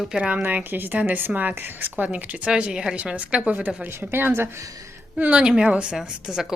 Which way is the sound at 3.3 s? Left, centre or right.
Right.